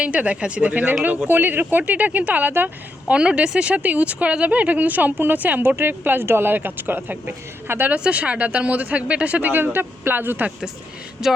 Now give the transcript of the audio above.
ডিজাইনটা দেখাচ্ছি, দেখেন এগুলো কোটিটা কিন্তু আলাদা অন্য ড্রেসের সাথে ইউজ করা যাবে। এটা কিন্তু সম্পূর্ণ হচ্ছে এমব্রয়ডারি প্লাস ডলারের কাজ করা থাকবে। হাতার হচ্ছে শার্ট হাতার মধ্যে থাকবে। এটার সাথে কিন্তু একটা প্লাজো থাকতেছে।